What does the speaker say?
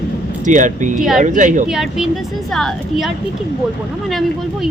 TRP আর যাই হোক। TRP in the sense, TRP ঠিক বলবো না, মানে আমি বলবো।